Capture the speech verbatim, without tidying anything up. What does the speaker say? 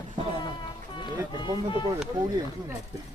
えってこんなところで方言すんなって。